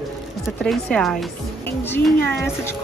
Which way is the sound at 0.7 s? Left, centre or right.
Centre.